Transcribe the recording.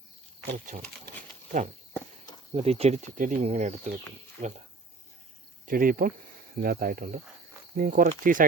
കുറച്ച് മതി, ഇത്ര മതി. എന്നിട്ട് ഈ ചെടി ഇങ്ങനെ എടുത്ത് വെക്കും. വേണ്ട, ചെടി ഇപ്പം ഇതിനകത്തായിട്ടുണ്ട്. ഇനി കുറച്ച് ഈ സൈഡ്.